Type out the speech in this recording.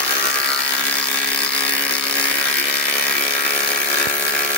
(no speech)